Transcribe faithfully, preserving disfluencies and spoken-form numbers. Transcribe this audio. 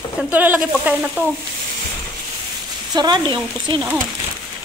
Saan to lalagay pagkain na to? Sarado yung kusina, oh.